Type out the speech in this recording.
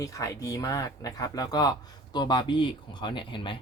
ขายดีมากนะครับ แล้วก็ตัวบาร์บี้ของเขาเนี่ยเห็นไหม